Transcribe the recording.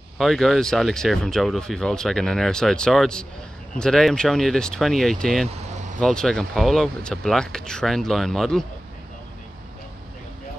Hi guys, Alex here from Joe Duffy Volkswagen and Airside Swords, and today I'm showing you this 2018 Volkswagen Polo. It's a black Trendline model.